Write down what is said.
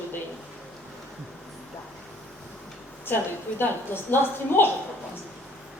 Людині. Це не відповідально. Настрій може пропасти.